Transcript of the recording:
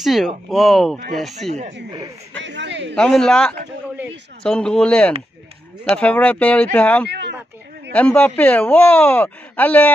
Wow, Messi. Nang min la? Chon Gulen. Na favorite player ipi ham? Mbappe. Wow. Ale.